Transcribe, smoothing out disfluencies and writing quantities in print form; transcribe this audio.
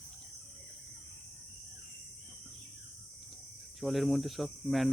জলের মধ্যে সব।